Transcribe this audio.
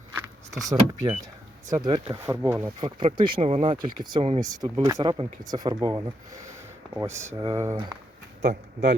145. Ця дверка фарбована. Практично вона тільки в цьому місці. Тут були царапинки, це фарбовано. Ось. Так, далі.